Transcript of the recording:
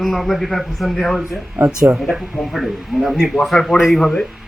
জন্য আপনার যেটা কুশন দেওয়া হয়েছে, এটা খুব কমফোর্টেবল, মানে আপনি বসার পরে এইভাবে।